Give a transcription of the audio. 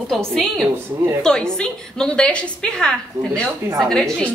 O toucinho? O toucinho, é. O toicinho não deixa espirrar, entendeu? Não deixa espirrar, Segredinho.